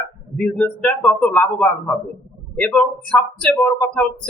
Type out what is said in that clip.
বিজনেসটা তত লাভবান হবে। এবং সবচেয়ে বড় কথা হচ্ছে।